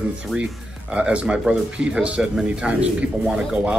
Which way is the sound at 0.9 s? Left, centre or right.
Right.